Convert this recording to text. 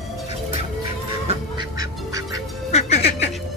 (no speech)